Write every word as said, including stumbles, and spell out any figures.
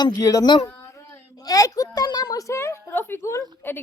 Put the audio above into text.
কি এটার নাম? এই কুত্তার নাম হইছে রফিকুল। এদিকে।